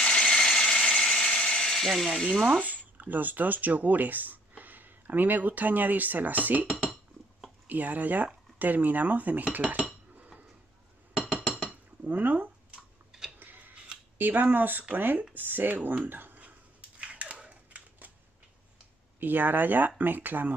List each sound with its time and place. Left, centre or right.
0.0 s ratchet: centre
2.1 s frying: centre
2.6 s speech: right
7.6 s cutlery: right
11.1 s clink: centre
11.7 s dishes: right
13.4 s scissors: right
14.1 s cutlery: right
16.1 s speech: right
17.0 s crushing: right
17.5 s typewriter: right
19.1 s cutlery: right